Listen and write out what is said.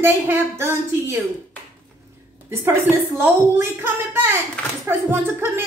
They have done to you. This person is slowly coming back. This person wants to commit.